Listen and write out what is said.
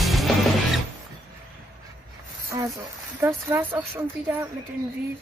Also, das war's auch schon wieder mit den